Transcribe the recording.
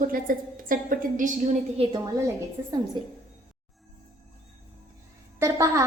कुठल्या चटपटीत डिश घेऊन येते हे तुम्हाला लगेचच समजेल. तर पहा.